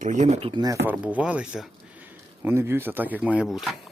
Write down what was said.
Проєми тут не фарбувалися, вони б'ються так, як має бути.